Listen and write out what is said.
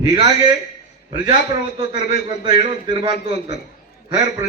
ಹೀಗಾಗಿ ಪ್ರಜಾಪ್ರಭುತ್ವ ತರಬೇಕು ಅಂತ ಹೇಳುವ ತೀರ್ಮಾನ ಅಂತಾರೆ. ಹಾಗಾದ್ರೆ.